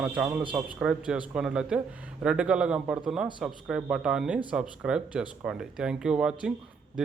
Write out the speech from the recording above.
మన channel subscribe చేసుకున్నట్లయితే red colour కనపడుతున్న సబ్స్క్రైబ్ బటాన్ని సబ్స్క్రైబ్ చేసుకోండి. Thank you watching.